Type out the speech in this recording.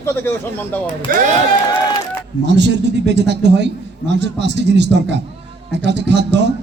সম্মান দেওয়া হবে। মানুষের যদি বেঁচে থাকতে হয়, মানুষের পাঁচটি জিনিস দরকার। একটা হচ্ছে খাদ্য।